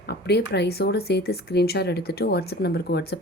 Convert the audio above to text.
அப்படியே ப்ரைஸோடு சேர்த்து ஸ்க்ரீன்ஷாட் எடுத்துகிட்டு வாட்ஸ்அப் நம்பருக்கு வாட்ஸ்அப்.